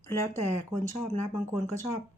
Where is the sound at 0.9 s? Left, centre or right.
Left.